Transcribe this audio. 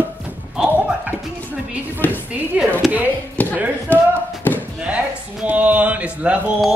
Oh my, I think it's gonna be easy for you to stay here, okay? Here's the next one. It's level.